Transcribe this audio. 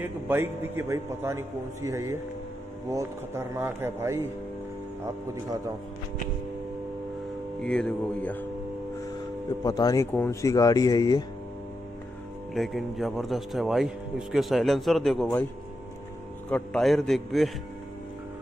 एक बाइक दिखी भाई, पता नहीं कौन सी है ये, बहुत खतरनाक है भाई, आपको दिखाता हूँ। ये देखो भैया, ये पता नहीं कौन सी गाड़ी है ये, लेकिन ज़बरदस्त है भाई। इसके साइलेंसर देखो भाई, इसका टायर देख बे।